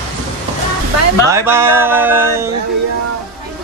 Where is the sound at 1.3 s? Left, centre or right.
Centre.